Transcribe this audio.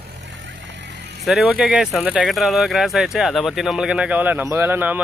சரி okay case, அந்த tractor அளவு கிராஸ் ஆயிடுச்சு. அதை பற்றி நம்மளுக்கு என்ன கவலை, நம்ம வேலை நாம.